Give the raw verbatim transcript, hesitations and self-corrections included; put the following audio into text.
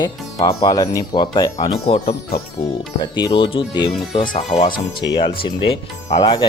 పాపాలన్నీ పోతాయి అనుకోవటం తప్పు. ప్రతిరోజు దేవునితో సహవాసం చేయాల్సిందే. అలాగే.